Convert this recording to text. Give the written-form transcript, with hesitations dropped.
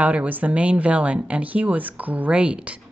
Was the main villain, and he was great.